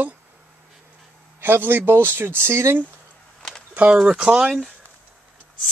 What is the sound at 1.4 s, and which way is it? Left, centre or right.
Speech, right.